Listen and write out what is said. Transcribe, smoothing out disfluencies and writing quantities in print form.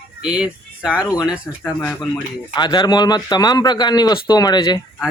એ સારું અને સસ્તા ભાવે પણ મળી રહેશે. આધાર મોલમાં તમામ પ્રકારની વસ્તુઓ મળે છે.